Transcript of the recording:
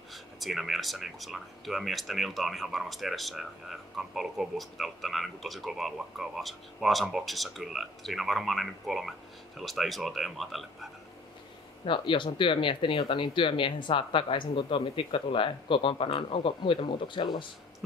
Et siinä mielessä niin kuin sellainen työmiesten ilta on ihan varmasti edessä ja kamppailukovuus pitää olla tänään niin kuin tosi kovaa luokkaa Vaasan boksissa kyllä. Että siinä varmaan ne niin kolme sellaista isoa teemaa tälle päivälle. No, jos on työmiesten ilta, niin työmiehen saat takaisin, kun Tommi Tikka tulee kokoonpanoon. Onko muita muutoksia luvassa?